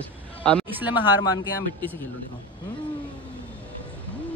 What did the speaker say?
अब इसलिए मैं हार मान के यहाँ मिट्टी से खेल रहा हूँ। देखो।